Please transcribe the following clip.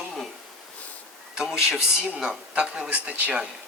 Чому? Тому що всім нам так не вистачає.